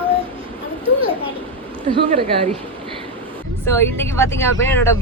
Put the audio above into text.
தூங்குற காரி. ஸோ இன்னைக்கு பார்த்தீங்க அப்படின்னா என்னோட